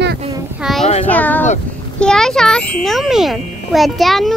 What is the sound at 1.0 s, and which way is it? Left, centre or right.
A child's voice, centre.